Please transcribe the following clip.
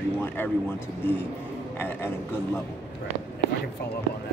You want everyone to be at a good level. Right. If I can follow up on that.